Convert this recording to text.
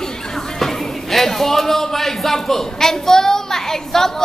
And follow my example. And follow my example.